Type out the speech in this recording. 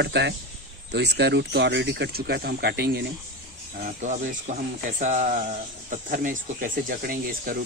पड़ता है। तो इसका रूट तो ऑलरेडी कट चुका है, तो हम काटेंगे नहीं। तो अब इसको हम कैसा पत्थर में इसको कैसे जकड़ेंगे इसका रूट।